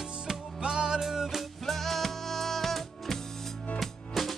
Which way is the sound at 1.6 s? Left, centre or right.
Centre.